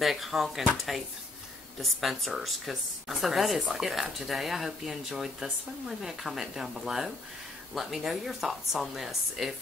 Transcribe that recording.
Big honking tape dispensers, because I'm crazy So that is it like that. For today. I hope you enjoyed this one. Leave me a comment down below. Let me know your thoughts on this. If